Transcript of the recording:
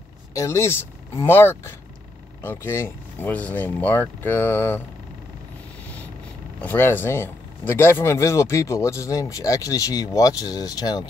At least Mark, okay, what is his name? Mark, I forgot his name. The guy from Invisible People, what's his name? Actually, she watches his channel.